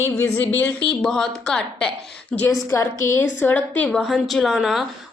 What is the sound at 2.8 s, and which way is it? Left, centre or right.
Speech, left.